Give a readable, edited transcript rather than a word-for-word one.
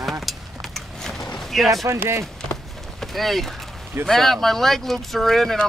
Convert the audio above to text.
Yes. Have fun, Jay. Hey, Matt, my leg loops are in and I'm